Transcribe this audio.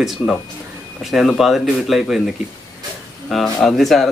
വെച്ചിട്ടുണ്ടാവും. പക്ഷേ ഞാൻ പാതിന്റെ വീട്ടിലായി പോയി എന്നേക്ക്. അതിന്.